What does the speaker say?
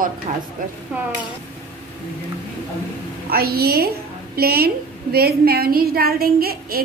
और खासकर। हाँ। और ये plane veg mayonnaise डाल देंगे।